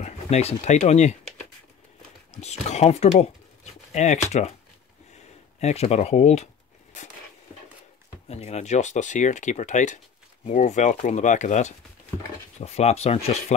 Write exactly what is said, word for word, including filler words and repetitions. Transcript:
Nice and tight on you. It's comfortable. It's extra, extra bit of hold. And you can adjust this here to keep her tight. More Velcro on the back of that, so the flaps aren't just flat.